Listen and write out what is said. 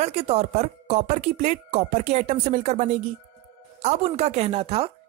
के तौर पर कॉपर की प्लेट कॉपर के एटम से मिलकर बनेगी। अब उनका कहना था।